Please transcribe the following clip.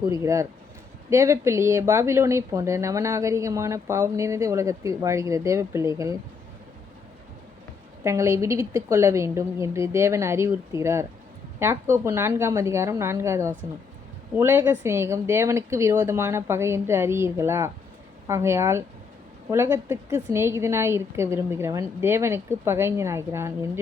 கூறுகிறார். தேவப்பிள்ளையே, பாபிலோனை போன்ற நவநாகரிகமான பாவம் நிறைந்த உலகத்தில் வாழ்கிற தேவப்பிள்ளைகள் தங்களை விடுவித்துக் கொள்ள வேண்டும் என்று தேவன் அறிவுறுத்துகிறார். யாக்கோபு 4ஆம் அதிகாரம் 4வது வசனம். உலக சிநேகம் தேவனுக்கு விரோதமான பகை என்று அறியீர்களா? ஆகையால் உலகத்துக்கு சிநேகிதனாய் இருக்க விரும்புகிறவன் தேவனுக்கு பகைஞனாகிறான் என்று.